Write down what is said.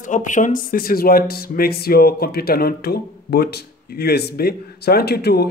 Options, this is what makes your computer not to boot USB. So I want you to